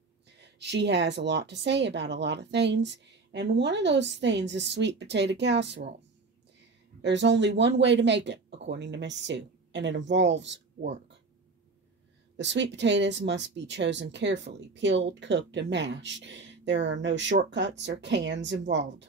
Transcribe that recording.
She has a lot to say about a lot of things, and one of those things is sweet potato casserole. There's only one way to make it, according to Miss Sue, and it involves work. The sweet potatoes must be chosen carefully, peeled, cooked, and mashed. There are no shortcuts or cans involved.